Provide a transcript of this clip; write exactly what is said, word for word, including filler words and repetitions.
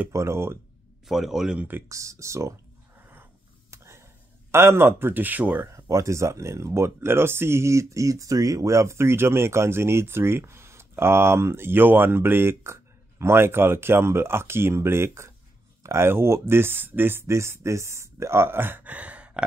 For the, for the Olympics. So I am not pretty sure what is happening, but let us see heat, heat three. We have three Jamaicans in heat three. Um, Yohan Blake, Michael Campbell, Ackeem Blake. I hope this, this, this, this, uh,